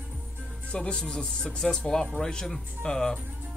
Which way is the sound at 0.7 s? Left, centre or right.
Left.